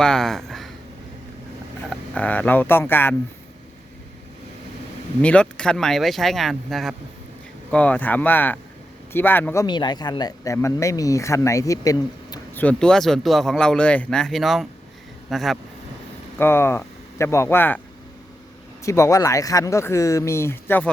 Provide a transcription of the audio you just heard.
ว่า เราต้องการ มีรถคันใหม่ไว้ใช้งานนะครับ ก็ถามว่าที่บ้านมันก็มีหลายคันแหละ แต่มันไม่มีคันไหนที่เป็นส่วนตัวส่วนตัวของเราเลยนะพี่น้อง นะครับ ก็จะบอกว่าที่บอกว่าหลายคันก็คือมีเจ้า